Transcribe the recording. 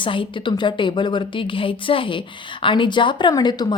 साहित्य तुमच्या टेबलवरती घ्यायचं आहे आणि ज्याप्रमाणे तुम्हाला.